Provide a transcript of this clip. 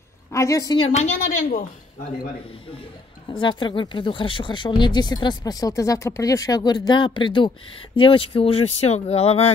Adiós, señor. Mañana vengo. Vale, como tú quieras. Завтра, говорю, приду. Хорошо, хорошо. Он меня 10 раз спросил, ты завтра придешь? Я говорю, да, приду. Девочки, уже все, голова.